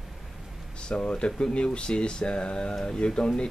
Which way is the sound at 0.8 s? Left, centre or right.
Left.